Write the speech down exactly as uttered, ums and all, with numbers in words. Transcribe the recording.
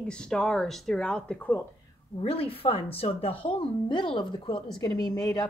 Stars throughout the quilt. Really fun. So the whole middle of the quilt is gonna be made up.